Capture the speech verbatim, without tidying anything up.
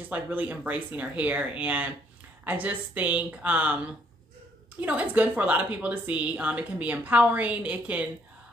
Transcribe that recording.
Just like really embracing her hair. And I just think, um, you know, it's good for a lot of people to see. Um, it can be empowering. It can